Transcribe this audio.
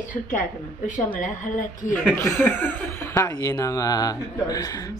Surkadimi? O'sha bilan xallat. Ha, enama.